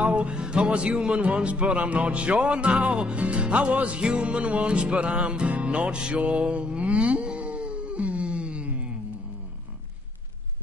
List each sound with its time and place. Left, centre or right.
0.0 s music: right
0.7 s speech: right